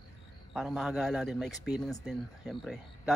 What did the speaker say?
Para makagala din, ma-experience din, syempre.